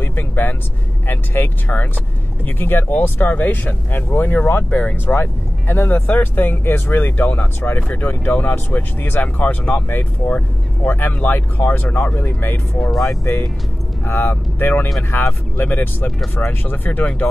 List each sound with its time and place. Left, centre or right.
0.0 s vehicle: left
1.0 s speech: left
12.9 s speech: centre
13.2 s speech: left